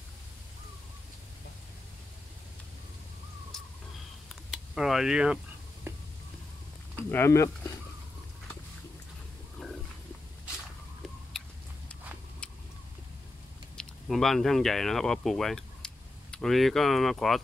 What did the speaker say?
อร่อยดีครับ แล้วเม็ด บ้านช่างใหญ่นะครับเขาปลูกไว้ วันนี้ก็มาขอ